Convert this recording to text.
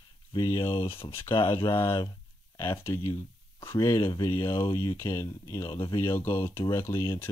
Videos from SkyDrive. After you create a video, you can, you know, the video goes directly into